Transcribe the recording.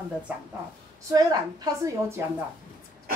的长大。虽然他是有讲的。